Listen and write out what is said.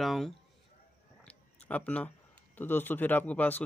रहा हूँ अपना। तो दोस्तों फिर आपके पास।